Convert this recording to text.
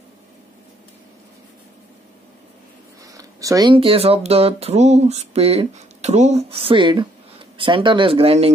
So in case of the through feed centerless grinding